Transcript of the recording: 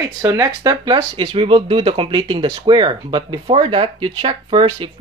So next step, class, is we will do the completing the square. But before that, you check first if